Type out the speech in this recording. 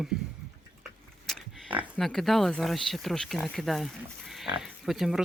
Накидала, зараз ще трошки накидаю. Потім.